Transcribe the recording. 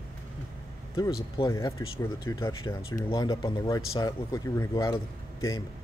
There was a play after you scored the two touchdowns where you were lined up on the right side. It looked like you were going to go out of the game.